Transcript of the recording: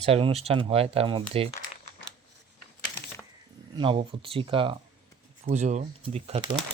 আচার অনুষ্ঠান হয়, তার মধ্যে নবপত্রিকা পুজো বিখ্যাত।